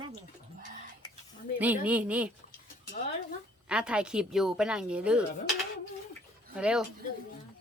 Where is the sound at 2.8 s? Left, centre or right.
Left.